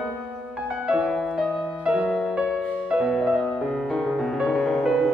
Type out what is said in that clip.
(no speech)